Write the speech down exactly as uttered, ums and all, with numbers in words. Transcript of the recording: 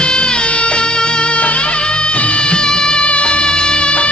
(no speech)